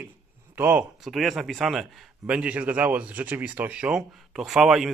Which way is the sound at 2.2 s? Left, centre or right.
Right.